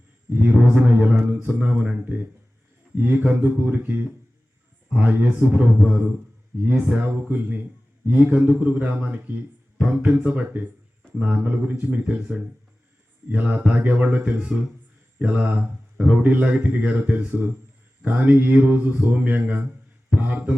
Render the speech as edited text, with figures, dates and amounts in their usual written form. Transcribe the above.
ఈ రోజున ఎలా నుంచున్నామనంటే ఈ కందుకూరికి ఆ యేసు ప్రభు వారు ఈ సేవకుల్ని ఈ కందుకూరు గ్రామానికి పంపించబట్టే. నా అన్నల గురించి మీకు తెలుసండి, ఎలా తాగేవాళ్ళో తెలుసు, ఎలా రౌడీలాగా తిరిగారో తెలుసు. కానీ ఈరోజు సౌమ్యంగా ప్రార్థన.